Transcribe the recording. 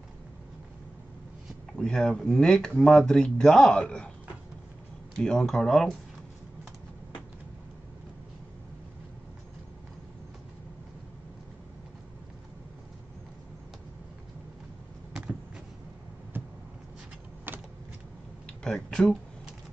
We have Nick Madrigal, the on-card auto. Pack 2.